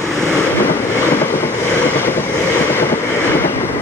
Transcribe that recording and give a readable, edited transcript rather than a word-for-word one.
(no speech)